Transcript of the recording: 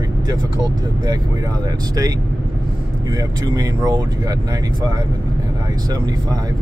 Difficult to evacuate out of that state. You have two main roads. You got 95 and I-75.